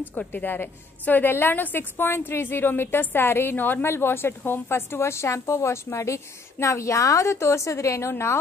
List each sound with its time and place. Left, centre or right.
0.0 s a woman's voice: left